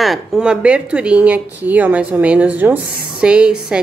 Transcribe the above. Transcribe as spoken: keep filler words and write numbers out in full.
Uma aberturinha aqui, ó, mais ou menos de uns seis, sete.